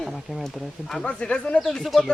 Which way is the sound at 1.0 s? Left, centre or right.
Left.